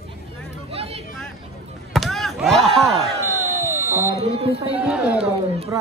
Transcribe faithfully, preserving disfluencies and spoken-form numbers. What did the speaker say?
और बिल्कुल सही थी तो बॉल।